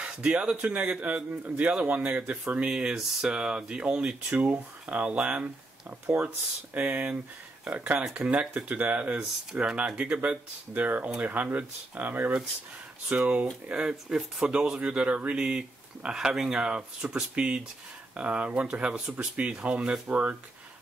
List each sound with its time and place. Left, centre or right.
0.0 s speech: right
4.4 s speech: right
6.0 s speech: right
8.0 s speech: centre
8.3 s speech: right
9.6 s speech: centre
13.7 s speech: centre
20.1 s speech: right